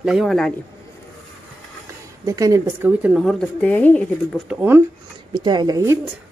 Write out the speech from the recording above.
لا يعلى عليه. ده كان البسكويت النهارده بتاعي اللي بالبرتقال بتاع العيد.